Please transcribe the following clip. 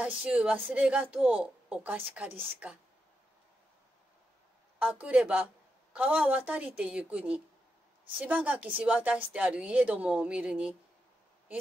しゅう忘れがとうおかしかりしか。あくれば川渡りてゆくに、柴垣し渡してある家どもを見るに。